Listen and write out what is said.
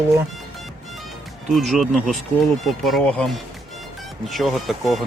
Тут жодного сколу по порогам, нічого такого.